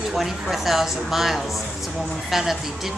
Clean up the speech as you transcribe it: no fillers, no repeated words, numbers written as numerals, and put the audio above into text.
24,000 miles. So when we found out they didn't